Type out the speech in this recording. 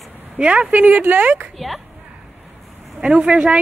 Ja, vinden jullie het leuk? Ja. En hoe ver zijn